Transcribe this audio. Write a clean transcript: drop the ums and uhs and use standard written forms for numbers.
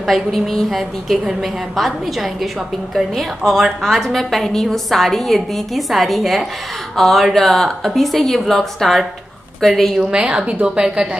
जलपाईगुड़ी में ही है, दी के घर में है, बाद में जाएंगे शॉपिंग करने। और आज मैं पहनी हूँ साड़ी, ये दी की साड़ी है। और अभी से ये व्लॉग स्टार्ट कर रही हूँ मैं। अभी दोपहर का टाइम।